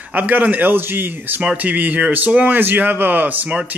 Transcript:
I've got an LG Smart TV here. So long as you have a smart